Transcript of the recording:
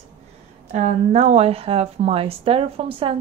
And now I have my styrofoam sand.